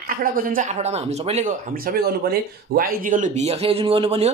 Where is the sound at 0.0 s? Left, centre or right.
Right.